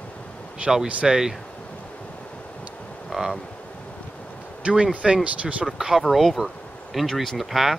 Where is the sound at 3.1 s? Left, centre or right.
Centre.